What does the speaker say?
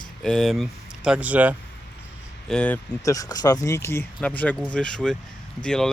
Także też krwawniki na brzegu wyszły.